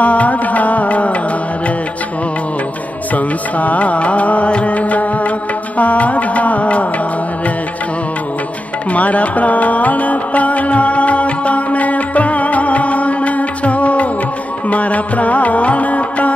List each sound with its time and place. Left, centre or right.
0.0 s music: left
3.2 s music: left
8.9 s music: left